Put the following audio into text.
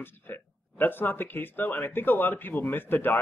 To fit. That's not the case though, and I think a lot of people miss the